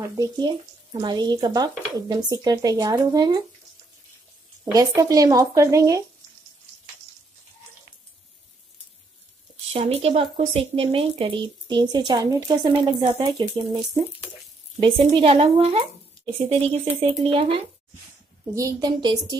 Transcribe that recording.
और देखिए हमारे ये कबाब एकदम सिककर तैयार हो गए हैं। गैस का फ्लेम ऑफ कर देंगे। शामी कबाब को सेकने में करीब 3 से 4 मिनट का समय लग जाता है, क्योंकि हमने इसमें बेसन भी डाला हुआ है। इसी तरीके से सेक लिया है। ये एकदम टेस्टी।